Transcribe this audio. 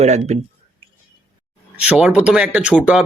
রাখবেন। সবার প্রথমে একটা ছোট।